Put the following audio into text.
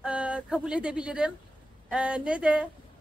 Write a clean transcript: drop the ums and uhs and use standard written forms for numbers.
kabul edebilirim ne de.